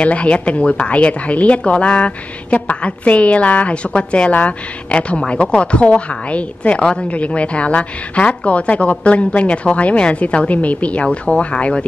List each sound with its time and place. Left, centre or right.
0.0 s a woman's voice: left